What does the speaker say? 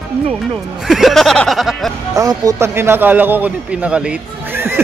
No, no, no. Ah, putang ina, akala ko kung yung pinaka-late.